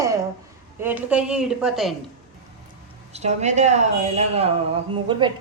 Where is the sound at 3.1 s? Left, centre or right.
Centre.